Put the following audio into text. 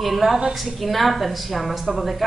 Η Ελλάδα ξεκινά από τα νησιά μας, τα